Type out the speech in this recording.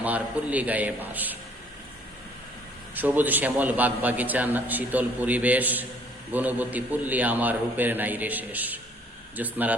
আমার পল্লী গায়ে বাস। সবুজ শ্যামল বাগবাগিচা, শীতল পরিবেশ, গুণবতী পল্লী আমার রূপের নাইরে শেষ। জ্যোৎস্না।